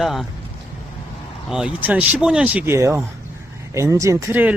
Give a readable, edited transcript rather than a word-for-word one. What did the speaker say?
2015년식이에요. 엔진, 트레일러.